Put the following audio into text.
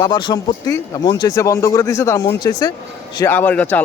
বাবার সম্পত্তি, মন চাইছে বন্ধ করে দিয়েছে, তার মন চাইছে সে আবার এটা।